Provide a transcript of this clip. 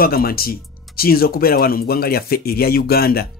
Bagamba nti kiyinza okubeera wano mu ggwanga lyaffe erya Uganda.